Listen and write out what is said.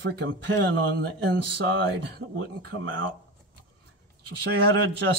Freaking pin on the inside, it wouldn't come out. So I'll show you how to adjust.